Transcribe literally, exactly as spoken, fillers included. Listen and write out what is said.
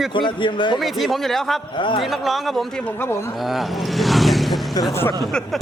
คนละทีมเลย ผมมีทีมผมอยู่แล้วครับ ทีมนักร้องครับผมทีมผมครับผม อ่า